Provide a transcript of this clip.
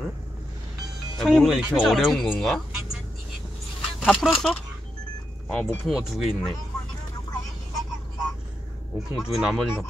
야, 모르겠네. 이렇게 어려운 건가? 다 풀었어? 아, 못 푼 거 두 개 있네. 못 푼 거 두 개, 나머지는 다.